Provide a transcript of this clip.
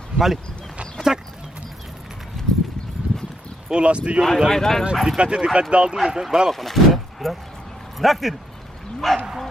Mali. Atak. O lastiği gördü. Hayır, hayır, hayır. Dikkati dağıldım zaten. Bana bak bana. Bırak. Bırak dedim.